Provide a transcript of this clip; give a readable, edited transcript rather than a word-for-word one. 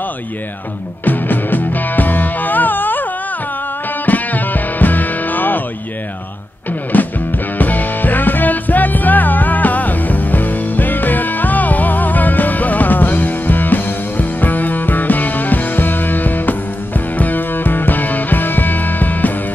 Oh yeah. Oh yeah. Down in Texas, leaving on the run.